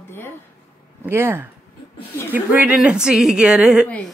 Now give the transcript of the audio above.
Yeah. Keep reading it till you get it. Wait.